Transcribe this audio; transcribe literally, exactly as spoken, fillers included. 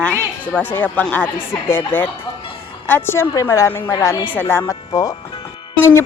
Sumasayaw pang ating si Bebet. At syempre maraming maraming salamat po. Ang inyo.